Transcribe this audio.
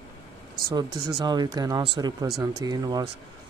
So this is how you can also represent the inverse.